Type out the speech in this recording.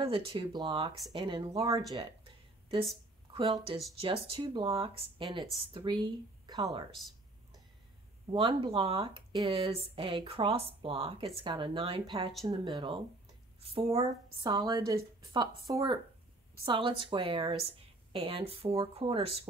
Of the two blocks and enlarge it. This quilt is just two blocks and it's three colors. One block is a cross block. It's got a 9 patch in the middle, four solid squares and four corner squares.